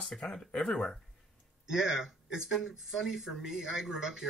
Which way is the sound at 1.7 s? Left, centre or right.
Centre.